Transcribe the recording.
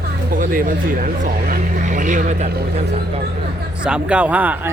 ปกติมัน4.2 ล้านอ่ะวันนี้เรามาจัดโปรโมชั่น395 395